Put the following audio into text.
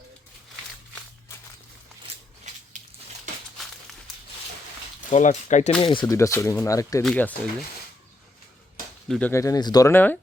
কলা কাইটে নিয়ে গেছে দুইটা চুরি, মানে আরেকটা এদিকে আছে, ওই যে দুইটা কাইটে নিয়েছে, ধরে নেয়।